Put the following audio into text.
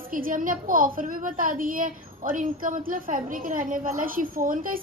कीजिए। हमने आपको ऑफर भी बता दी है और इनका मतलब फैब्रिक रहने वाला है शिफॉन का।